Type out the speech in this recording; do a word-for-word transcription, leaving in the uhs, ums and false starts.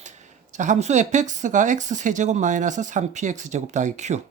자, 함수 에프엑스가 x 세제곱 마이너스 삼 피엑스 제곱 더하기 q.